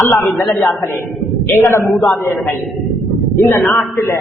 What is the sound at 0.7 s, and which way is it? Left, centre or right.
Speech, left.